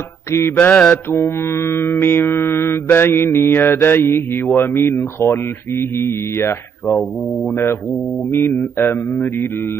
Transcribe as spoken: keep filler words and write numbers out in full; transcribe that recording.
مُعَقِّبَاتٌ مِّن بَيْنِ يَدَيْهِ وَمِنْ خَلْفِهِ يَحْفَظُونَهُ مِنْ أَمْرِ اللَّهِ.